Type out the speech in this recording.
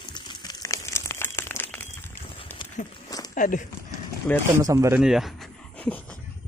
Aduh, kelihatan sambarannya ya.